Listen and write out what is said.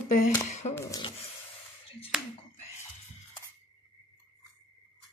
Cupe. Regina de cupe.